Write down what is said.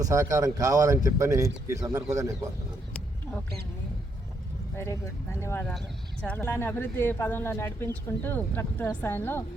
సహకారం కావాలని చెప్పని ఈ సందర్భంగా నేను కోరుతున్నాను. ఓకే అండి, వెరీ గుడ్, ధన్యవాదాలు. చాలా అభివృద్ధి పదంలో నడిపించుకుంటూ ప్రకృతి వ్యవసాయంలో.